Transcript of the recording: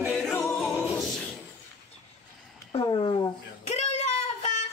Róż. Królowa!